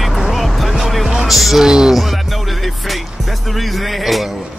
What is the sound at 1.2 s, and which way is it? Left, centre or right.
Speech, centre.